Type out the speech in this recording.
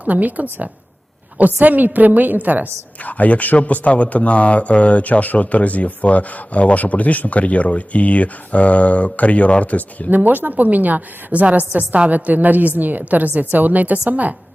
На мій концерт. Оце мій прямий інтерес. А якщо поставити на чашу терезів вашу політичну кар'єру і кар'єру артистки? Не можна зараз це ставити на різні терези. Це одне й те саме.